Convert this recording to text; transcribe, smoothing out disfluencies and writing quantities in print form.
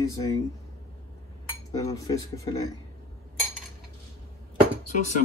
Amazing little Fiskefilet. So simple.